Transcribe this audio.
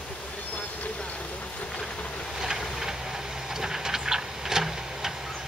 Tre quarti di ballo.